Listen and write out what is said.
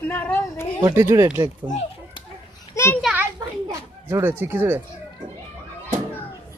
పొట్టి చూడు ఎట్లా ఎక్కుతుంది. చూడు చిక్కి చూడే.